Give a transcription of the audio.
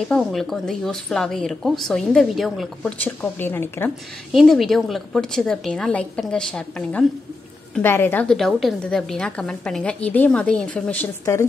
உங்களுக்கு வந்து யூஸ்ஃபுல்லாகவே இருக்கும். ஸோ இந்த வீடியோ உங்களுக்கு பிடிச்சிருக்கும் அப்படின்னு நினைக்கிறேன். இந்த வீடியோ உங்களுக்கு பிடிச்சது அப்படின்னா லைக் பண்ணுங்கள், ஷேர் பண்ணுங்கள். வேறு ஏதாவது டவுட் இருந்தது அப்படின்னா கமெண்ட் பண்ணுங்கள். இதே மாதிரி இன்ஃபர்மேஷன்ஸ் தெரிஞ்சு.